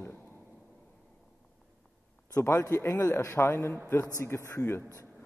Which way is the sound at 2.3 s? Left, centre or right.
Left.